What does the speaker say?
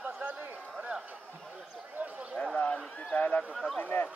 Έλα Νικήτα, έλα Κωνσταντίνε.